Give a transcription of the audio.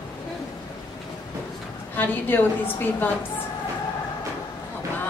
How do you deal with these speed bumps? Oh, wow.